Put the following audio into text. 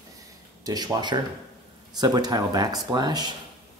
Dishwasher, subway tile backsplash.